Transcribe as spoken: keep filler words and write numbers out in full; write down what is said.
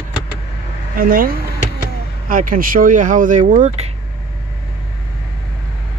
And then I can show you how they work.